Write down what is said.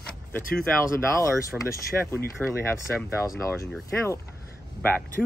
The $2,000 from this check when you currently have $7,000 in your account back to